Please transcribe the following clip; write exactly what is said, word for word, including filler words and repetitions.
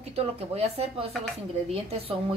Poquito lo que voy a hacer, por eso los ingredientes son muy